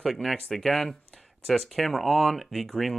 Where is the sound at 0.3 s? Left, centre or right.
Centre.